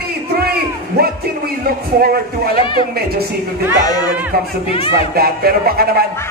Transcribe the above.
3, what can we look forward to? Alam kong medyo secretive tayo when it comes to things like that. Pero baka naman